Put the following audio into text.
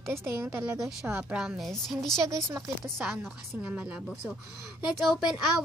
Taehyung talaga siya, promise. Hindi siya, guys, makita sa ano kasi nga malabo. So, let's open. Ah,